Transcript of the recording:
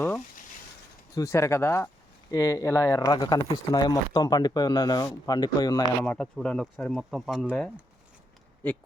చూశారు కదా, ఎలా ఎర్రగా కనిపిస్తున్నాయో, మొత్తం పండిపోయి ఉన్నాయి అన్నమాట. చూడండి ఒకసారి, మొత్తం పండ్లే. ఎక్కువ.